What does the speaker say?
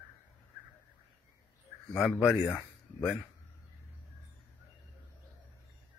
Barbaridad. Bueno.